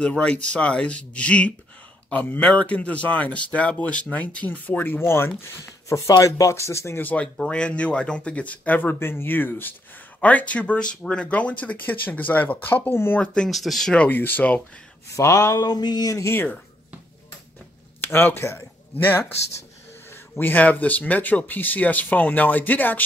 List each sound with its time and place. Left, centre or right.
0.0 s speech: centre; by 5.3 s left
5.4 s speech: left
7.0 s speech: left
7.3 s speech: centre; by 9.8 s left
10.2 s speech: left
13.2 s speech: centre
13.5 s speech: centre
13.9 s speech: left
15.1 s a sound: left
16.3 s speech: left
18.0 s speech: left